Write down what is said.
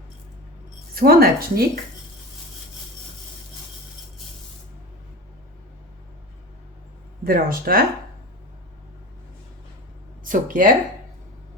Słonecznik, drożdże, cukier.